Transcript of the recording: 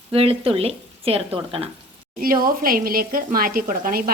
വെളുത്തുള്ളി ചേർത്ത് കൊടുക്കണം. ലോ ഫ്ലെയിമിലേക്ക് മാറ്റി കൊടുക്കണം. ഈ